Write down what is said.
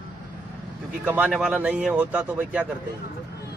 क्योंकि कमाने वाला नहीं है होता तो भाई क्या करते हैं।